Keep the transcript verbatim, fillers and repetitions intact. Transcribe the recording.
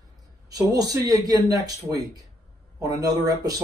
So we'll see you again next week on another episode.